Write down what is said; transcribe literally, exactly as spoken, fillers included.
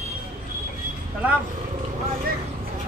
सलाम.